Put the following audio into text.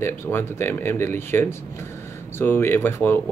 Depth 1 to 10 mm the lesions. So we advise for